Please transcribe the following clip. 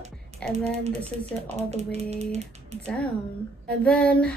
And then this is it all the way down. And then